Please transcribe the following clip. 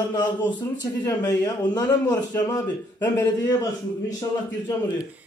Ağzı mu çekeceğim ben ya? Onlarla mı uğraşacağım abi? Ben belediyeye başvurdum. İnşallah gireceğim oraya.